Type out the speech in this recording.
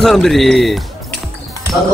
사람들이.